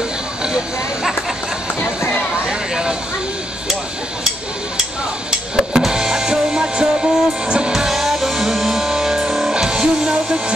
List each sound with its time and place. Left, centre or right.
2.7 s a sound: centre
5.8 s music: centre
7.7 s music: centre